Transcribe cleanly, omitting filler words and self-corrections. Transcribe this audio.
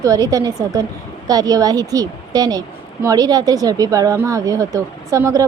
ત્વરિત અને સઘન કાર્યવાહીથી તેને મોડી રાત્રે ઝડપી પાડવામાં આવ્યો હતો. સમગ્ર.